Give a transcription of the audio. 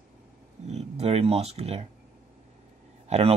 Very muscular. I don't know.